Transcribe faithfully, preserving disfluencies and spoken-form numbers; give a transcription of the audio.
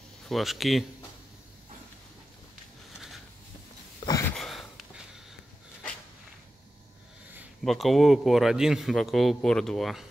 Флажки. Боковой упор один, боковой упор два.